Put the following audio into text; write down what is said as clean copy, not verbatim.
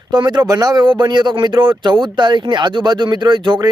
તો મિત્રો, બનાવ એવો બન્યો હતો કે મિત્રો, 14 તારીખની આજુબાજુ મિત્રો એ છોકરી.